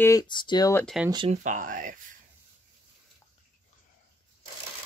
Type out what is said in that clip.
Still at tension 5.